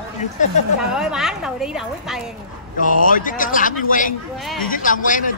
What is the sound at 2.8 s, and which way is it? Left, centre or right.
Speech, left.